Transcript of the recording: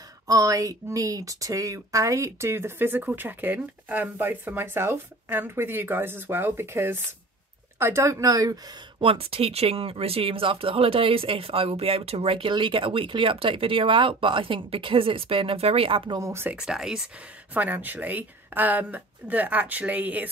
I need to A, do the physical check-in, both for myself and with you guys as well, because I don't know once teaching resumes after the holidays if I will be able to regularly get a weekly update video out, but I think because it's been a very abnormal 6 days financially, that actually